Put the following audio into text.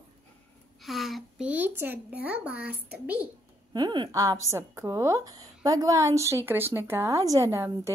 Happy Janmashtami. आप सबको भगवान श्री कृष्ण का जन्मदिन।